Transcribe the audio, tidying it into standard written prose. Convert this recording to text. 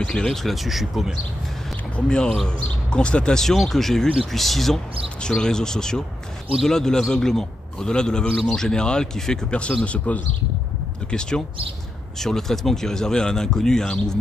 M'éclairer, parce que là-dessus je suis paumé. Première constatation que j'ai vue depuis 6 ans sur les réseaux sociaux, au-delà de l'aveuglement général qui fait que personne ne se pose de questions sur le traitement qui est réservé à un inconnu et à un mouvement.